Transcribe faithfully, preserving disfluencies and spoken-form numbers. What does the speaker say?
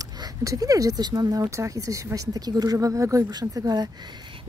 Znaczy widać, że coś mam na oczach i coś właśnie takiego różowego i błyszczącego, ale